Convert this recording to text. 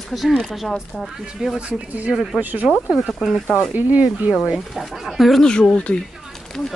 Скажи мне, пожалуйста, тебе вот симпатизирует больше желтый вот такой металл или белый? Наверное, желтый.